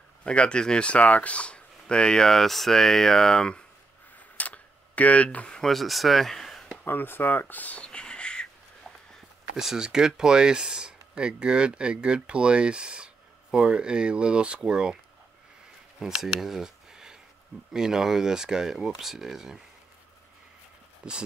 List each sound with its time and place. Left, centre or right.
0.2 s speech: centre
4.4 s tick-tock: left
5.6 s speech: centre
6.8 s speech: left; by 8.5 s centre
9.6 s speech: centre
16.0 s speech: centre
21.0 s a sound: centre